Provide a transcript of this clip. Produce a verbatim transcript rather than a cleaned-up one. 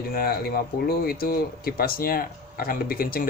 lima puluh itu kipasnya akan lebih kenceng.